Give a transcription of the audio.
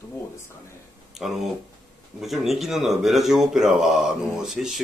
どうですかね。もちろん人気なのはベラジオオペラは、先週。